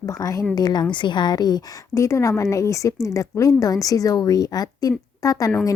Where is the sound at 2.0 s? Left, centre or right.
Left.